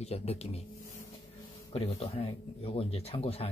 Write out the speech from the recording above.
그죠? 느낌이. 그리고 또 하나 요거 이제 참고사항.